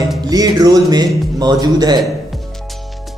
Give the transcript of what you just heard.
Lead role में मौजूद है।